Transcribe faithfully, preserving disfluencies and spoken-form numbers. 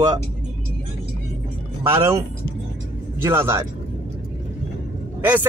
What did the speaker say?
Barão de Ladário. Essa